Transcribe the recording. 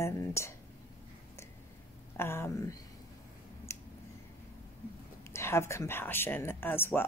And have compassion as well.